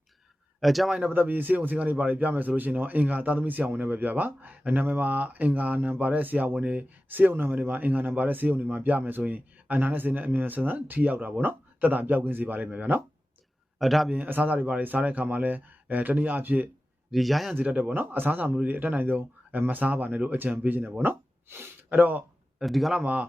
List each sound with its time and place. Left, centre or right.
0.6 s speech: centre
1.0 s speech: right
13.7 s a man's voice: centre
14.1 s speech: right
17.1 s a man's voice: centre
17.9 s speech: right
21.0 s a sound: right
21.8 s speech: right
22.6 s a man's voice: centre